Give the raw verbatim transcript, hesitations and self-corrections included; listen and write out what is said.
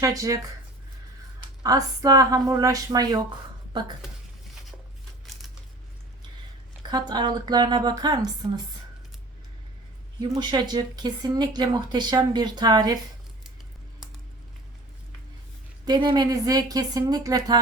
Yumuşacık. Asla hamurlaşma yok. Bakın. Kat aralıklarına bakar mısınız? Yumuşacık, kesinlikle muhteşem bir tarif. Denemenizi kesinlikle tavsiye